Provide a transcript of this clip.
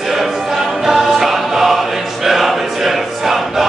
Skandal im Sperrbezirk, Skandal.